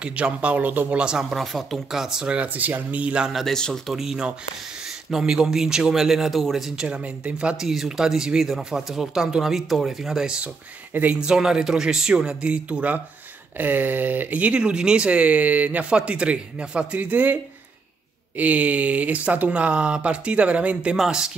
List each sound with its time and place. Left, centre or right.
0.0 s speech: right
0.9 s speech: centre
1.3 s speech: centre
2.3 s speech: right
3.3 s speech: centre
3.5 s speech: centre
3.9 s speech: centre
6.9 s speech: right
7.5 s speech: centre
10.9 s speech: right
11.1 s speech: centre; by 17.4 s right
18.4 s speech: right